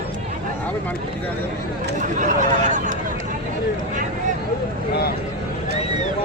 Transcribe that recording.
మనకి.